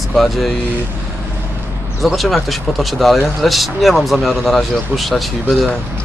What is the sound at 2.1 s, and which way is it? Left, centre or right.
Speech, centre.